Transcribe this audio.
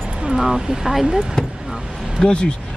No, he hide it. No. Gościuś.